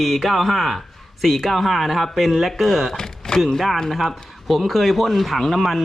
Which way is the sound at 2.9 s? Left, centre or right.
Centre.